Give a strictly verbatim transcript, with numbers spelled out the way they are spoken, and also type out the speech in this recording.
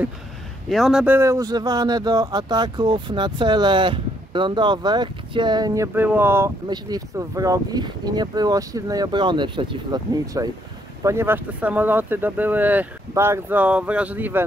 I one były używane do ataków na cele lądowe, gdzie nie było myśliwców wrogich i nie było silnej obrony przeciwlotniczej. Ponieważ te samoloty to były bardzo wrażliwe.